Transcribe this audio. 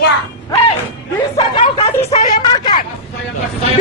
Hei, bisa kau kasih saya makan?